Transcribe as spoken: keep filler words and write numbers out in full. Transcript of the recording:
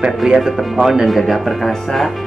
Supaya pria tetap on dan gagah perkasa.